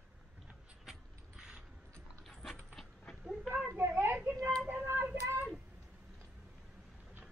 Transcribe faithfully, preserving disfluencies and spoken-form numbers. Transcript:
Erginlerden al gel.